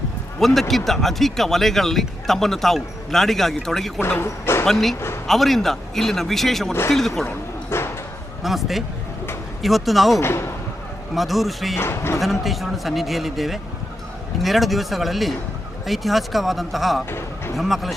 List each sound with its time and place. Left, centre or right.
0.3 s speech: centre
4.2 s speech: left
4.6 s speech: centre
4.9 s speech: left
5.2 s speech: centre
7.3 s bow-wow: left
8.4 s speech: centre
10.2 s speech: left
11.1 s speech: centre
11.8 s speech: left
12.2 s speech: centre
17.1 s a sound: left
17.5 s speech: centre